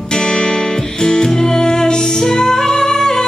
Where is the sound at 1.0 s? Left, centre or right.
Left.